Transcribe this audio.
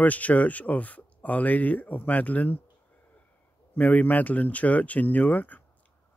Parish Church of Our Lady of Magdalene, Mary Magdalene Church in Newark.